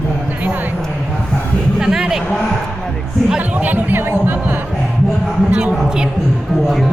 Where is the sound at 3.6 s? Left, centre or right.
Right.